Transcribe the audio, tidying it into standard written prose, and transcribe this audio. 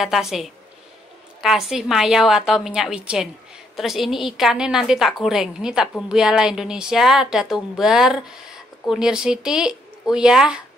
Atasnya. Kasih mayau atau minyak wijen. Terus ini ikannya nanti tak goreng. Ini tak bumbu ala Indonesia, ada tumbar, kunir sithik, uyah.